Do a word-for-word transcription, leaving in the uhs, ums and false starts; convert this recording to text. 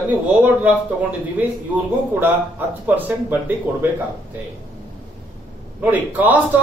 ಅಲ್ಲಿ over draft ತಗೊಂಡಿದೀವಿ, ಇವ್ರಿಗೂ ಕೂಡ ಹತ್ತು ಪರ್ಸೆಂಟ್ ಬಡ್ಡಿ ಕೊಡಬೇಕಾಗುತ್ತೆ. ನೋಡಿ, ಕಾಸ್ಟ್.